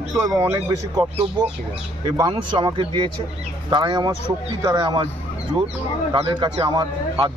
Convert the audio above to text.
এবং অনেক বেশি কর্তব্য এই মানুষ আমাকে দিয়েছে, তারাই আমার শক্তি, তারাই আমার জোর, তাদের কাছে আমার হাত।